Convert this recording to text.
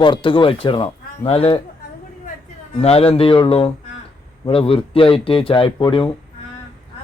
പുറത്തേക്ക് വലിച്ചിടണം. എന്നാലെന്ത് ചെയ്യുള്ളൂ, ഇവിടെ വൃത്തിയായിട്ട് ചായപ്പൊടിയും.